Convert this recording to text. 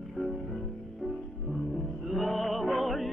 (no speech)